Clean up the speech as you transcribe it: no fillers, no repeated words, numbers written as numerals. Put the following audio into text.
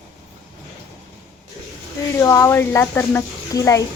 Video आवडला तर नक्की लाईक.